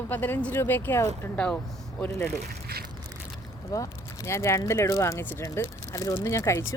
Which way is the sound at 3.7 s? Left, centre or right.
Left.